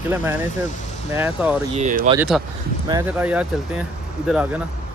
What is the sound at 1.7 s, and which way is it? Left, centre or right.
Speech, right.